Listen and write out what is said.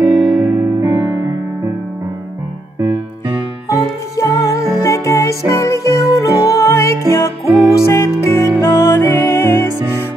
On jälle käes meil jõuluaeg ja kuused küünlad ees.